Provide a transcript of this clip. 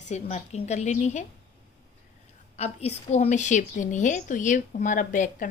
ऐसे मार्किंग कर लेनी है। अब इसको हमें शेप देनी है। तो ये हमारा बैक का।